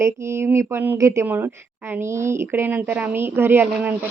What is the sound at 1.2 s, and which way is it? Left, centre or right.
A woman's voice, right.